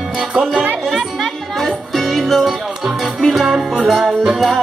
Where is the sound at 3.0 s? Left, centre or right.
Centre.